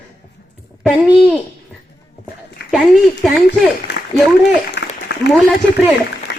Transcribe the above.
त्यांनी त्यांचे एवढे मोलाचे पिरियड.